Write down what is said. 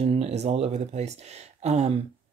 Is all over the place.